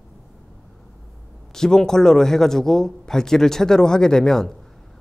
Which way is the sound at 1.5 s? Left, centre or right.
Centre.